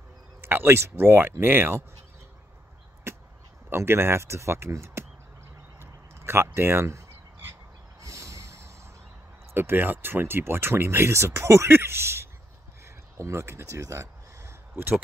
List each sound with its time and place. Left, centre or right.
0.4 s speech: right
3.1 s chop: right
3.7 s speech: right
5.8 s crow: right
8.0 s vehicle: right
9.5 s speech: right
12.8 s a sound: right